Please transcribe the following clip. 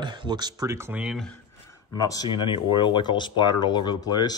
Looks pretty clean. I'm not seeing any oil like all splattered all over the place.